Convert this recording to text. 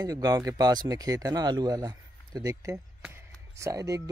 जो गांव के पास में खेत है ना आलू वाला, तो देखते हैं शायद एक दो।